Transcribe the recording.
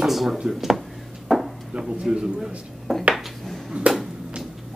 Would work too. Double twos are the best.